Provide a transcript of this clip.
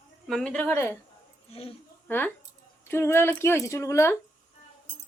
মাম্মিদের ঘরে? হ্যাঁ, চুলগুলো কি হয়েছে চুলগুলো?